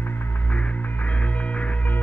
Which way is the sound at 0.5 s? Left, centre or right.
Left.